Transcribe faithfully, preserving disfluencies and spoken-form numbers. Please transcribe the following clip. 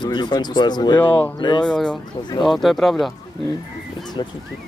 Defense was well in place. Jo, jo, jo, jo. Jo, to je pravda. Hm. It's lucky kick.